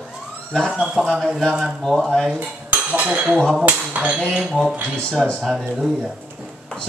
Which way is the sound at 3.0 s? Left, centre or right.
Right.